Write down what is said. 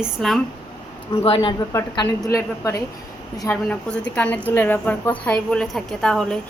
ইসলাম গয়নার ব্যাপার, কানের দুলের ব্যাপারে। শারমিন আপু যদি কানের দুলের ব্যাপার কথাই বলে থাকে তাহলে।